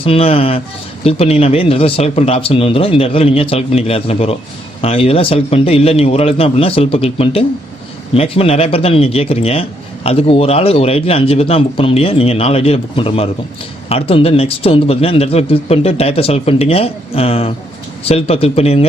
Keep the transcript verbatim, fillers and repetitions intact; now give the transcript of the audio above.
Click பண்ணிங்கனாவே இந்த இடத்துல select பண்ணுற ஆப்ஷன் வந்துடும். இந்த இடத்துல நீங்கள் செலக்ட் பண்ணிக்கலாம் எத்தனை பேரோ. ஆஹ் இதெல்லாம் செலக்ட் பண்ணிட்டு, இல்லை நீங்கள் ஒரு ஆளுக்கு தான் அப்படின்னா செல்ஃபை கிளிக் பண்ணிட்டு, மேக்ஸிமம் நிறைய பேர் தான் நீங்கள் கேட்குறீங்க. அதுக்கு ஒரு ஆள் ஒரு ஐடியில் அஞ்சு பேர் தான் புக் பண்ண முடியும். நீங்கள் நாலு ஐடியில் புக் பண்ணுற மாதிரி இருக்கும். அடுத்து வந்து நெக்ஸ்ட்டு வந்து பார்த்தீங்கன்னா இந்த இடத்துல கிளிக் பண்ணிட்டு டயத்தை செலக்ட் பண்ணிட்டீங்க. செல்ஃபை கிளிக் பண்ணிடுங்க.